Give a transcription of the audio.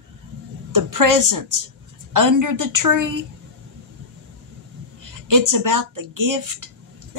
The presents under the tree. It's about the gift.